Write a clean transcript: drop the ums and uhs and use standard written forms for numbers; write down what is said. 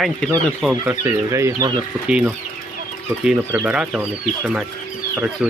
Ну, одним словом, красиві, вже їх можна спокійно, спокійно прибирати, вон якийсь самець працює.